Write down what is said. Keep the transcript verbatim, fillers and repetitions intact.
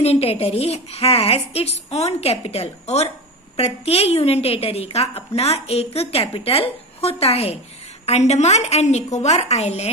Union territory has its own capital, और प्रत्येक union territory का अपना एक कैपिटल होता है। Andaman and Nicobar Island.